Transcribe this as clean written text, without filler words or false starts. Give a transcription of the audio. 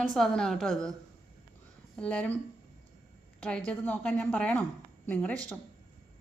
സാധനമാണ് കേട്ടോ ഇത്. എല്ലാവരും ട്രൈ ചെയ്ത് നോക്കാൻ ഞാൻ പറയണോ? നിങ്ങളുടെ ഇഷ്ടം.